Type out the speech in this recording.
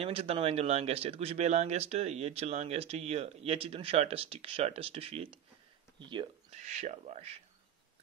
یِمن چھِ دۄنوَے دیُن لانگیسٹ۔ ییٚتہِ کُس چھُ بیٚیہِ لانگیسٹ؟ ییٚتہِ چھُ لانگیسٹ یہِ، ییٚتہِ چھُ دیُن شارٹیسٹ، شارٹیسٹ چھُ ییٚتہِ یہِ۔ شاباش۔